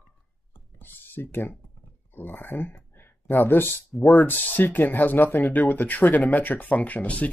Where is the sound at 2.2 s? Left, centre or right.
Left.